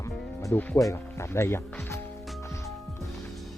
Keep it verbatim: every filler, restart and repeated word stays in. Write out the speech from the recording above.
มาดูกล้วยก่อนตัดได้ยัง